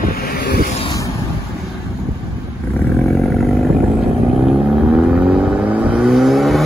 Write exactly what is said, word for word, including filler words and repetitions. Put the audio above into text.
(no speech)